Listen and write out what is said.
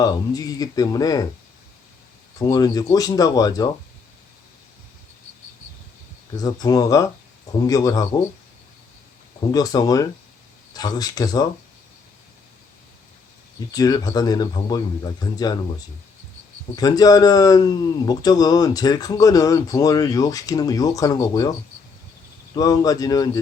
움직이기 때문에 붕어를 이제 꼬신다고 하죠. 그래서 붕어가 공격을 하고 공격성을 자극시켜서 입질을 받아내는 방법입니다. 견제하는 것이. 견제하는 목적은 제일 큰 거는 붕어를 유혹하는 거고요. 또 한 가지는 이제